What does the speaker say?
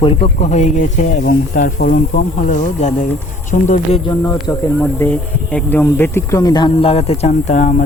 পরিপক্ক হয়ে গিয়েছে এবং তার ফলন কম হলেও যাদের সৌন্দর্যের জন্য চকের মধ্যে একদম ব্যতিক্রমী ধান লাগাতে চান তারা আমার।